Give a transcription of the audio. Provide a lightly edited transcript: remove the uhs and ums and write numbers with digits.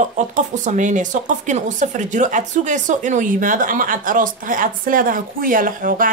Ood qof u sameynayso, qofkiina uu safar jiro, aad sugayso inuu yimaado, ama aad aroos tahay, aad isleedahay kuu yaala xoogaa.